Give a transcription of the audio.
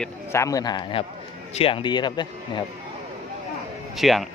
35,000นะครับ เชื่องดีครับเด้อนี่ครับ เชื่อง